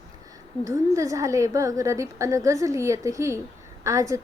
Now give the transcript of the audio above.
धुंद झाले बघ रदीफ अन गझलियतही आज.